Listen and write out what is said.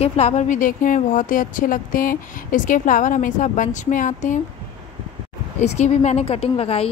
ये फ्लावर भी देखने में बहुत ही अच्छे लगते हैं। इसके फ्लावर हमेशा बंच में आते हैं। इसकी भी मैंने कटिंग लगाई।